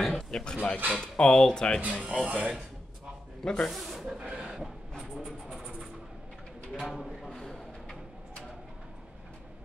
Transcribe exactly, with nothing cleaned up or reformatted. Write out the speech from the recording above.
Je hebt gelijk, dat altijd mee. Altijd. Oké.